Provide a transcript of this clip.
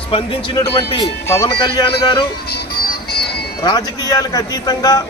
స్పందించినటువంటి పవన్ కళ్యాణ్ గారు రాజకీయాలకు అతీతంగా.